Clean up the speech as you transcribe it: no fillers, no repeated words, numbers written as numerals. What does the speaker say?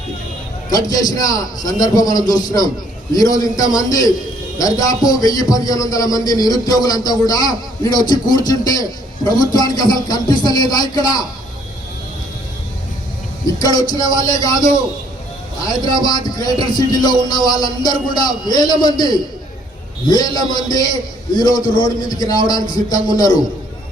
Cut చేసిన సందర్భం మనం చూస్తున్నాం. ఈరోజు ఇంతమంది దాదాపు 1000-1500 మంది నిరుద్యోగులంతా కూడా ఈడ వచ్చి కూర్చుంటే ప్రభుత్వానికి అసలు కనిపిస్తలేదా? ఇక్కడ వచ్చిన వాళ్ళే కాదు, హైదరాబాద్ గ్రేటర్ సిటీలో ఉన్న వాళ్ళందరూ కూడా వేల మంది ఈరోజు రోడ్డు మీదకి రావడానికి సిద్ధంగా ఉన్నారు.